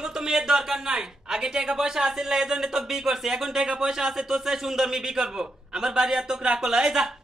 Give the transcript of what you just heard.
তো মেয়ের দরকার নাই, আগে টাকা পয়সা আছিল এই জন্য তোকে বিয়ে করছি, এখন টাকা পয়সা আছে তোর চেয়ে সুন্দর মেয়ে বিয়ে করবো। আমার বাড়ি আর তোকে রাখবো না, এই যা।